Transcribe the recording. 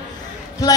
Play.